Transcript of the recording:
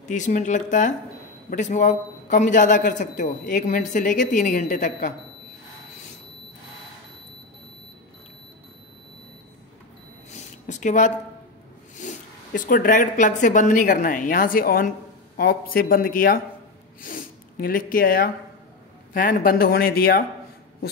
30 minute लगता है, but इसमें आप कम ज़्यादा कर सकते हो, 1 मिनट से लेके 3 घंटे तक का। उसके बाद इसको डायरेक्ट प्लग से बंद नहीं करना है, यहाँ से ऑन ऑफ से बंद किया, ये लिख के आया, फैन बंद होने दिया।